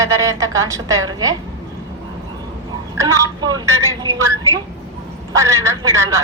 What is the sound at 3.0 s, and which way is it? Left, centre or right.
A woman's voice, centre.